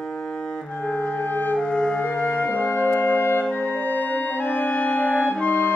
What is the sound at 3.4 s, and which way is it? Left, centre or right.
Music, left.